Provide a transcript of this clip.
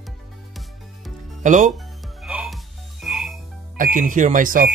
Hello? I can hear myself.